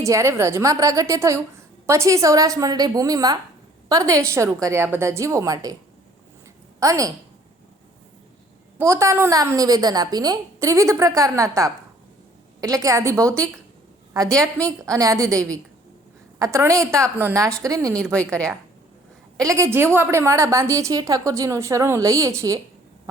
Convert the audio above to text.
જ્યારે વ્રજમાં પ્રાગટ્ય થયું પછી સૌરાષ્ટ્ર મંડળે ભૂમિમાં પરદેશ શરૂ કર્યા બધા જીવો માટે અને પોતાનું નામ નિવેદન આપીને ત્રિવિધ પ્રકારના તાપ, એટલે કે આધિભૌતિક, આધ્યાત્મિક અને આધિદૈવિક, આ ત્રણેય તાપનો નાશ કરીને નિર્ભય કર્યા. એટલે કે જેવું આપણે માળા બાંધીએ છીએ, ઠાકોરજીનું શરણું લઈએ છીએ.